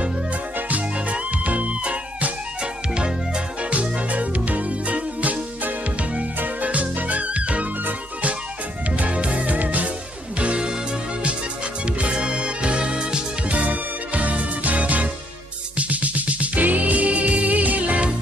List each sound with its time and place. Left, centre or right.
0.6 s music: right
2.9 s music: right
3.7 s music: right
8.9 s music: right
10.4 s music: right
11.8 s music: right